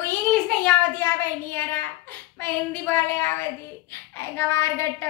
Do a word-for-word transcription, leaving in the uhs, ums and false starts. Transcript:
English नहीं आवती है बहनी यार, मैं हिंदी बोले आवती। गवार गट्टा।